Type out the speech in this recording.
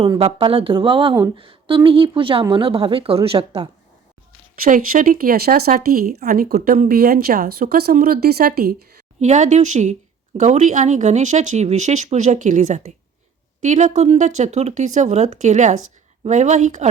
बाप्पाला दुर्वा वाहून तुम्ही ही पूजा मनोभावे करू शकता. शैक्षणिक यशासाठी आणि कुटुंबियांच्या सुखसमृद्धीसाठी या दिवशी गौरी आणि गणेशाची विशेष पूजा केली जाते. तिलकुंद चतुर्थीचं व्रत केल्यास वैवाहिक.